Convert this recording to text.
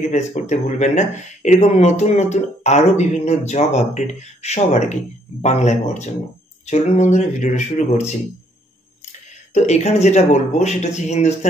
Press করতে ভুলবেন না, এরকম নতুন নতুন আরও বিভিন্ন জব আপডেট সবার আগে বাংলায় পাওয়ার জন্য। চলুন বন্ধুরা, ভিডিওটা শুরু করছি। তো এখানে যেটা বলবো সেটা হচ্ছে হিন্দুস্তান।